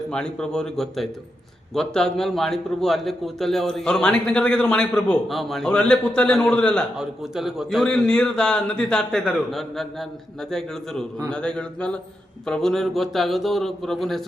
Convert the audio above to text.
ಮಾಣಿಕ್ ಪ್ರಭು ಅವ್ರಿಗೆ ಗೊತ್ತಾಯ್ತು. ಗೊತ್ತಾದ್ಮೇಲೆ ಮಾಣಿಕ್ ಪ್ರಭು ಅಲ್ಲೇ ಕೂತಲ್ಲೇ ಅವ್ರಿಗೆ ಅವ್ರು ಮಾಣಿಕ್ ನಗರದಾಗ ಇದ್ರು ಮಾಣಿಕ್ ಪ್ರಭು. ಹಾ, ಮಾಣಿಕ್. ಅವ್ರು ಅಲ್ಲೇ ಕೂತಲ್ಲೇ ನೋಡಿದ್ರಲ್ಲ. ಅವ್ರಿಗೆ ಕೂತಲ್ಲೇ ಗೊತ್ತಾಯ್ತು. ಇವ್ರು ಇಲ್ಲಿ ನೀರು ನದಿ ದಾಟ್ತಾ ಇದ್ದಾರೆ ಇವ್ರು. ನದಿಯಾಗ ಇಳಿದ್ರು ಅವ್ರು. ನದಿಯಾಗ ಇಳಿದ್ಮೇಲೆ ಪ್ರಭುನವ್ರಿಗೆ ಗೊತ್ತಾಗೋದು, ಅವ್ರು ಪ್ರಭುನ ಹೆಸರು.